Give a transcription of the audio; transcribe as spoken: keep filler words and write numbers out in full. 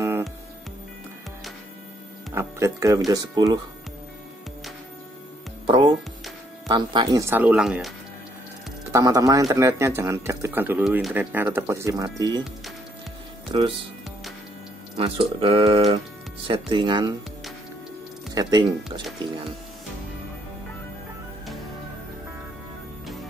Upgrade ke Windows sepuluh Pro tanpa install ulang ya. Pertama-tama internetnya jangan diaktifkan dulu, internetnya tetap posisi mati. Terus masuk ke settingan, setting, ke settingan.